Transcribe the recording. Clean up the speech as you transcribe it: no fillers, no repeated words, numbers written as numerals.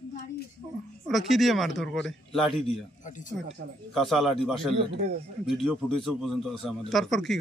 ওরা কি দিয়ে মারধর করে? লাঠি দিয়ে, কাঁচা লাঠি, বাঁশের লাঠি। ভিডিও ফুটেজও পর্যন্ত আছে আমাদের। তারপর কি?